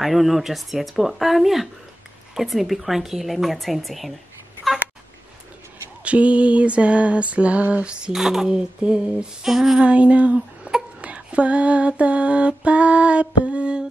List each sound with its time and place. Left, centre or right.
0.0 s speech: centre
6.0 s lullaby: right
8.1 s speech: centre
9.5 s speech: centre
9.8 s lullaby: right